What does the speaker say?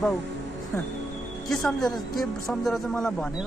बाउ के सम्झेर चाहिँ मलाई भनेको।